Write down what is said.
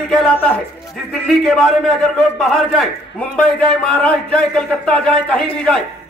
कहलाता है, जिस दिल्ली के बारे में अगर लोग बाहर जाएं, मुंबई जाए, महाराष्ट्र जाए, कलकत्ता जाए, कहीं भी जाए,